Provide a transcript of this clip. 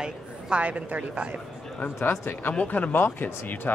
Like 5 and 35. Fantastic. And what kind of markets are you